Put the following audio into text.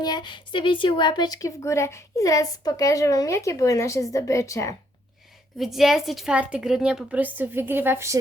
Stawiajcie łapeczki w górę i zaraz pokażę Wam, jakie były nasze zdobycze. 24 grudnia po prostu wygrywa wszystko.